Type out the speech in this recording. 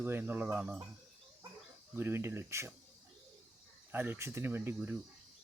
എന്നുള്ളതാണ് ഗുരുവിന്റെ ലക്ഷ്യം. ആ ലക്ഷ്യത്തിന് വേണ്ടി ഗുരു